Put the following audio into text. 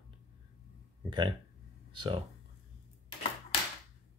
Okay, so.